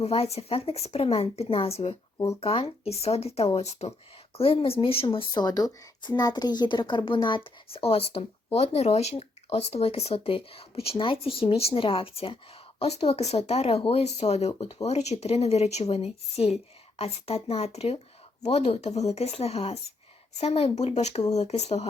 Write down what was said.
Відбувається ефектний експеримент під назвою «Вулкан із соди та оцту». Коли ми змішуємо соду, це натрій гідрокарбонат, з оцтом, водний розчин оцтової кислоти, починається хімічна реакція. Оцтова кислота реагує з содою, утворюючи три нові речовини – сіль, ацетат натрію, воду та вуглекислий газ. Саме бульбашки вуглекислого